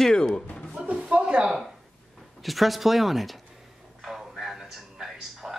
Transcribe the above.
You. What the fuck, Adam? Just press play on it. Oh man, that's a nice plaid.